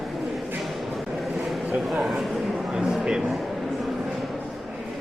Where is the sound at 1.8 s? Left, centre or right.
Centre.